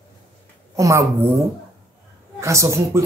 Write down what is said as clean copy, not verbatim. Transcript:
Wọ́n máa wò ó, ká sọ fún pé.